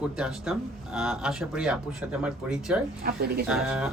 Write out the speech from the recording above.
করতে আসতাম। আশা করি আপুর সাথে আমার পরিচয়। আপু এদিকে চলে আসো।